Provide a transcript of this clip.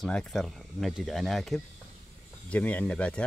أكثر نجد عناكب جميع النباتات.